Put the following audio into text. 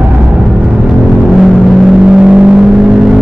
(no speech)